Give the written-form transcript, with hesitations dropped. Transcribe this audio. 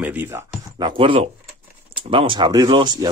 Medida, ¿de acuerdo? Vamos a abrirlos y a